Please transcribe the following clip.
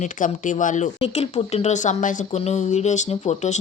Committee వాళ్ళు. నిఖిల్ పుట్టినరోజు సంబంధించిన కొన్ని వీడియోస్ ని, ఫొటోస్.